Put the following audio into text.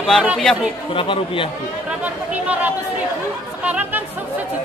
Berapa rupiah, Bu? Berapa rupiah, Bu? Berapa? 500.000. Sekarang kan sejuta.